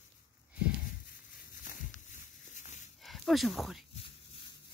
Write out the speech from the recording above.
باشه بخوری.